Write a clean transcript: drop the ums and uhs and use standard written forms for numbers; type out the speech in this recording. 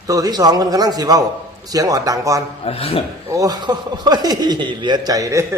ตัวที่สองเพิ่นกำลังสิเว้า เสียงออดดังก่อน โอ้ย เหลือใจเด้